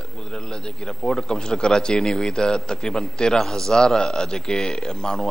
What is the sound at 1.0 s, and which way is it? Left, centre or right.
A man's voice, centre.